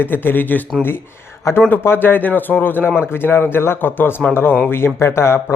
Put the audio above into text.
అయితే తెలియజేస్తుంది. అటువంటి ఉపాధ్యాయ దినోత్సవం రోజున మనకు విజయనగరం జిల్లా కొత్తవలస మండలం వియ్యంపేట.